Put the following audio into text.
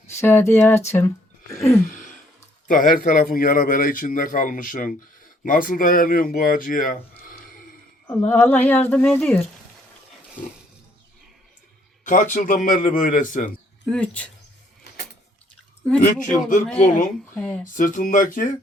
Şadiye Açın. Da her tarafın yara bere içinde kalmışsın. Nasıl dayanıyorsun bu acıya? Allah Allah yardım ediyor. Kaç yıldan beri böylesin? 3. 3 yıldır kolun He. sırtındaki.